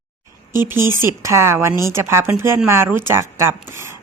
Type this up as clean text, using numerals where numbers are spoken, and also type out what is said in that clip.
EP 10 ค่ะ วันนี้จะพาเพื่อนๆมารู้จักกับ